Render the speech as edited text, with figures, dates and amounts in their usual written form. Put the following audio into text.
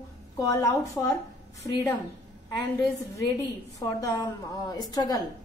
call out for freedom and is ready for the struggle.